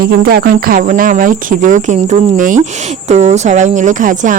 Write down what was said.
কিন্তু এখন খাবো না, আমার খিদেও কিন্তু নেই। তো সবাই মিলে খাচ্ছে।